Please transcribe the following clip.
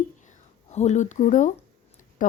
হলুদ গুঁড়ো।